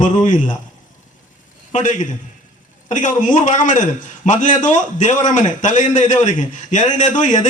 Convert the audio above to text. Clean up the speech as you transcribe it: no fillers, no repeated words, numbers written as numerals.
ಇಲ್ಲ. ನೋಡಿ ಹೇಗಿದೆ. ಅದಕ್ಕೆ ಅವರು ಮೂರು ಭಾಗ ಮಾಡಿದ್ದಾರೆ. ಮೊದಲನೇದು ದೇವರ ಮನೆ, ತಲೆಯಿಂದ ಎದೆವರೆಗೆ. ಎರಡನೇದು ಎದೆ.